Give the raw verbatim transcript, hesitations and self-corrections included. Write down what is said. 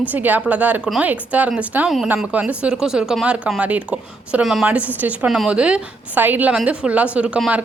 Inch கேப்பில் தான் இருக்கணும். எக்ஸ்ட்ரா இருந்துச்சுன்னா உங்க நமக்கு வந்து சுருக்கம் சுருக்கமாக இருக்க மாதிரி இருக்கும். ஸோ நம்ம மடித்து ஸ்டிச் பண்ணும்போது சைடில் வந்து ஃபுல்லாக சுருக்கமாக.